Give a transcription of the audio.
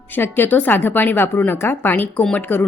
शक्यतो साधं पाणी वापरू नका, पाणी कोमट करून.